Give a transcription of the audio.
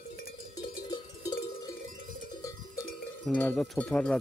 Bunları da toparladım.